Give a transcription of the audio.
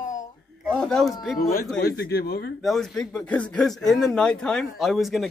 Oh, that was big boy plays. Why's the game over? That was big, but because in the nighttime I was going to.